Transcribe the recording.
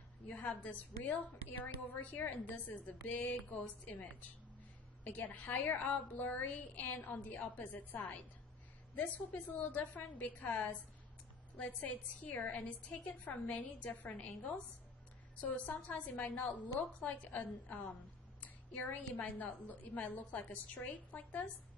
You have this real earring over here, and this is the big ghost image. Again, higher up, blurry, and on the opposite side. This hoop is a little different because let's say it's here and it's taken from many different angles. So sometimes it might not look like an earring, it might look like a straight like this.